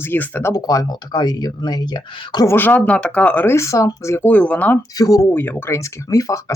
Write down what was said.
З'їсти, да, буквально така в неї є кровожадна така риса, з якою вона фігурує в українських міфах.